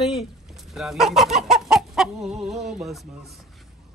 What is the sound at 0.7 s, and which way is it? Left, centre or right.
Chicken, centre.